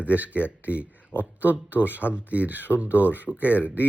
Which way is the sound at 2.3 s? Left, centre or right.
Right.